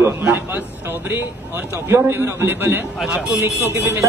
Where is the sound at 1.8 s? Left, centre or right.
Right.